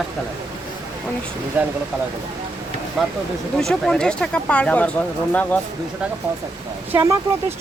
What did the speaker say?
Colour. অনেক সুন্দর। ডিজাইনগুলো, কালারগুলো মাত্র 250 টাকা পার গজ। জামার গজ, রন্না গজ 200 টাকা, ফলস 100 টাকা। শ্যামা ক্লথ।